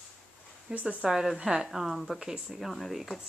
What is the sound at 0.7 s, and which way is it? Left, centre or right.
Speech, right.